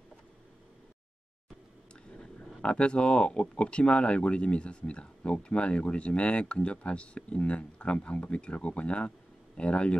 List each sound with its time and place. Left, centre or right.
2.1 s speech: left